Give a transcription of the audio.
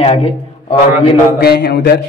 आगे और ये लोग गए हैं उधर।